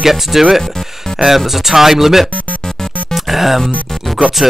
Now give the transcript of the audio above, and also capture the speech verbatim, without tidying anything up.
Get to do it. Um, there's a time limit. Um, we've got to.